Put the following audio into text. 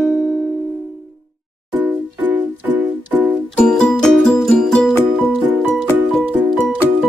(no speech)